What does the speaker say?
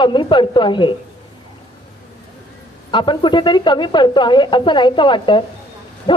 कमी पडतो आहे? आपण कुठेतरी कमी पडतो आहे असं नाही का वाटत?